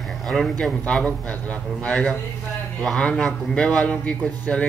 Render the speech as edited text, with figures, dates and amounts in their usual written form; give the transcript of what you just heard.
है और उनके मुताबिक फ़ैसला फरमाएगा। वहाँ ना कुंबे वालों की कुछ चलेगी।